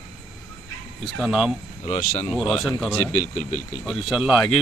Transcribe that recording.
इसका नाम रोशन वो रोशन कर रहे हैं। बिल्कुल बिल्कुल। और इंशाअल्लाह आगे।